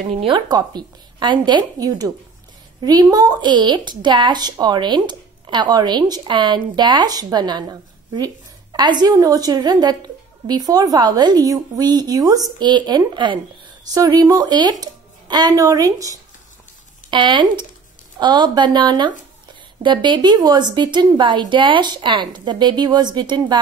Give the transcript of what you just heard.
In your copy, and then you do. Rimo ate dash orange and dash banana. As you know, children, that before vowel we use a n n. So Rimo ate an orange and a banana. The baby was bitten by dash ant. The baby was bitten by